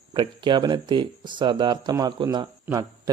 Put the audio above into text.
പ്രഖ്യാപനത്തെ യഥാർത്ഥമാക്കുന്ന.